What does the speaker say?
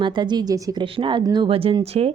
માતાજી, જય શ્રી કૃષ્ણ. આજનું ભજન છે.